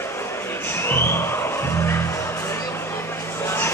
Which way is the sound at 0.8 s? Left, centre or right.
Left.